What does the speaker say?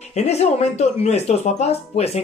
En ese momento nuestros papás pues se